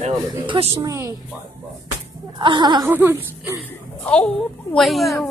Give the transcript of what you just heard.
Push me. Ouch. All the way.